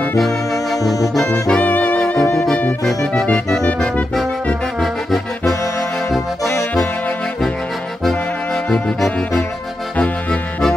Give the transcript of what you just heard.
(no speech)